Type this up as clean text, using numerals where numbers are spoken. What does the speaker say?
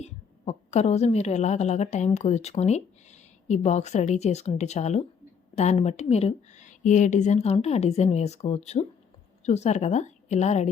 ఒక్కరోజు మీరు ఎలాగలాగా టైం కుదుర్చుకొని ఈ బాక్స్ రెడీ చేసుకుంటే చాలు. దాన్ని బట్టి మీరు ఏ డిజైన్ కావాలంటే ఆ డిజైన్ వేసుకోవచ్చు. చూసారు కదా, ఇలా రెడీ.